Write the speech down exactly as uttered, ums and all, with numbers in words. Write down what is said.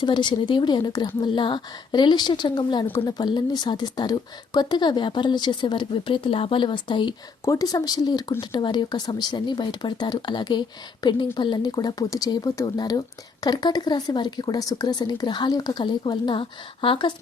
వారి శనిదేవుడి అనుగ్రహం వల్ల రియల్ ఎస్టేట్ రంగంలో అనుకున్న పనులన్నీ సాధిస్తారు. కొత్తగా వ్యాపారాలు చేసే వారికి విపరీత లాభాలు వస్తాయి. కోటి సమస్యలు ఎదుర్కొంటున్న వారి యొక్క సమస్యలన్నీ బయటపడతారు. అలాగే పెండింగ్ పనులన్నీ కూడా పూర్తి చేయబోతూ ఉన్నారు. కర్కాటక రాశి వారికి కూడా శుక్ర శని గ్రహాల యొక్క కలయిక వలన ఆకస్మిక.